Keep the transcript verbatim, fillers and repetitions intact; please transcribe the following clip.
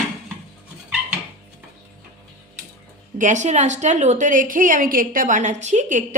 গ্যাসের আঁচটা লোতে রেখেই আমি কেকটা বানাচ্ছি। কেকটা।